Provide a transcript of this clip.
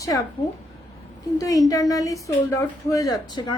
আপু, কিন্তু internally sold out হয়ে যাচ্ছে, কারণ।